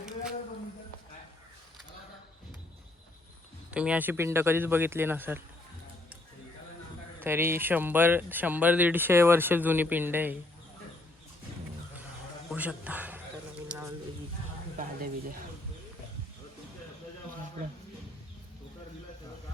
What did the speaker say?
तुम्ही अशी पिंड कधीच बघितली नसेल. तरी 100-150 वर्ष जुनी पिंड आहे, होऊ शकता. नवीन लावली बाद्या बिद्या.